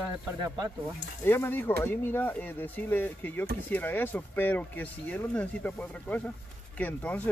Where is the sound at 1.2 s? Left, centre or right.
Centre.